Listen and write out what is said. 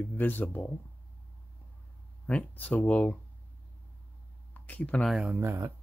Visible, right? So we'll keep an eye on that.